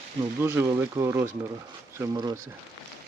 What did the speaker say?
Ну, дуже великого розміру в цьому році.